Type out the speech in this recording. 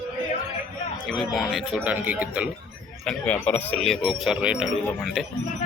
ఇవి బాగున్నాయి చూడడానికి గిత్తలు, కానీ వ్యాపారస్తులు లేరు. ఒకసారి రేట్ అడుగుదామంటే.